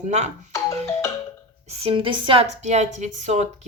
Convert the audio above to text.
75%